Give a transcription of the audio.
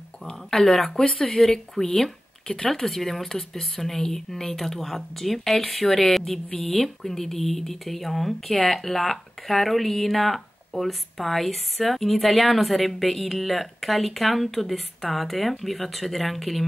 Qua. Allora, questo fiore qui, che tra l'altro si vede molto spesso nei tatuaggi, è il fiore di V, quindi di Taeyong, che è la Carolina Allspice. In italiano sarebbe il calicanto d'estate. Vi faccio vedere anche